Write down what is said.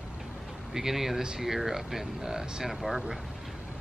Beginning of this year up in Santa Barbara.